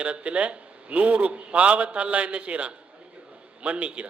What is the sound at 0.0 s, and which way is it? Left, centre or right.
A man's voice, right.